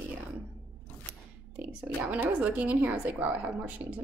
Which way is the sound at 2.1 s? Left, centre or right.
Centre.